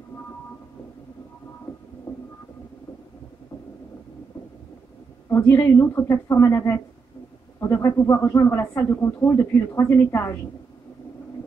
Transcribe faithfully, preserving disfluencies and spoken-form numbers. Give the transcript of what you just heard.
On dirait une autre plateforme à navette. On devrait pouvoir rejoindre la salle de contrôle depuis le troisième étage.